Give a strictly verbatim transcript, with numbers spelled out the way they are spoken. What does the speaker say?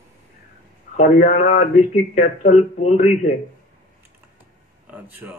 Haryana district Kaithal Pundri से। अच्छा।